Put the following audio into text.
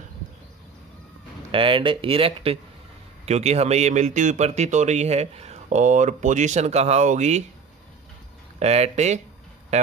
and erect, क्योंकि हमें ये मिलती हुई प्रतीत हो रही है। और पोजीशन कहाँ होगी? एट।